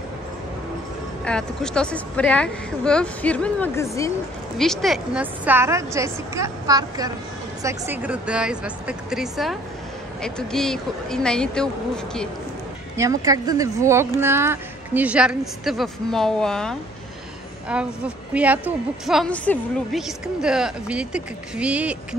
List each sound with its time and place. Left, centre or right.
1.2 s a woman's voice: centre
12.9 s a woman's voice: centre